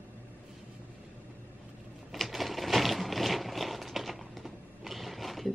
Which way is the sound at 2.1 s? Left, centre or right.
Centre.